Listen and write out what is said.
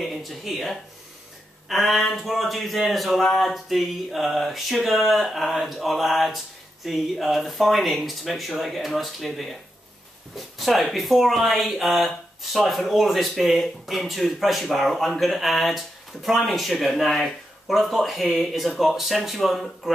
Into here, and what I'll do then is I'll add the sugar and I'll add the finings to make sure that I get a nice clear beer. So before I siphon all of this beer into the pressure barrel, I'm going to add the priming sugar. Now what I've got here is I've got 71